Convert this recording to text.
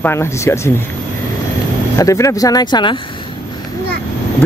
Panah di sini. Devina bisa naik sana? Enggak.